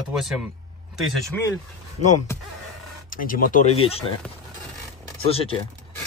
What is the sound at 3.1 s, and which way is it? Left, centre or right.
Speech, left.